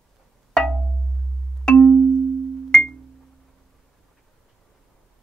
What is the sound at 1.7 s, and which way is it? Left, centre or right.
Music, centre.